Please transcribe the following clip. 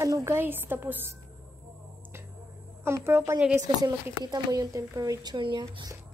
Ano guys, tapos ang pro pa niya guys kasi makikita mo yung temperature niya.